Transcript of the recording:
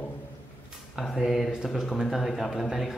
Hacer esto que os comentaba de que la planta elija.